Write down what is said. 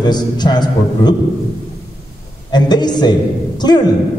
Transport Group, and they say clearly